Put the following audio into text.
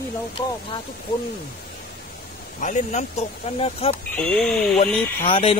เราก็พาทุกคน มาเล่นน้ำตกกันนะครับ โอ้วันนี้พาไดโน